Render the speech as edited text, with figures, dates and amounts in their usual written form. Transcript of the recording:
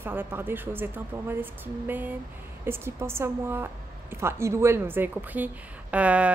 Faire la part des choses, être un peu en mode est-ce qu'il m'aime, est-ce qu'il pense à moi, enfin il ou elle, mais vous avez compris.